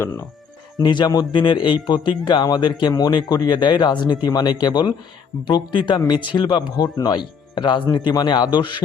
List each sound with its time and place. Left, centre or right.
0.8 s speech: left
1.9 s speech: left
2.9 s speech: left
6.7 s speech: left